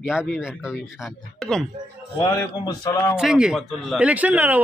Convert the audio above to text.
بیا به ورکوي ان شاء الله. وعلیکم السلام څنګه؟ ورحمت الله. الیکشن.